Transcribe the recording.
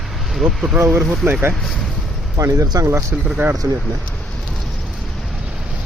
रोप तुटळा वगैरे होत नाही काय. पाणी जर चांगलं असेल तर काय अडचण येत नाही.